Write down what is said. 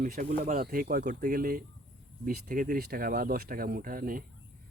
কলমি শাকগুলো বাজার থেকে ক্রয় করতে গেলে 20 থেকে 30 টাকা বা 10 টাকা মুঠা নেয়।